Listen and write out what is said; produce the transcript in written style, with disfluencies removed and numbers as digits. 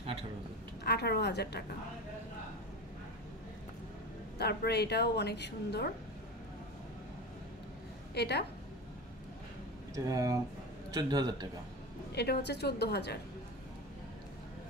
18,000 টাকা। 18,000 টাকা। তারপরে এটাও অনেক সুন্দর। এটা 14,000 টাকা। এটা হচ্ছে 14,000।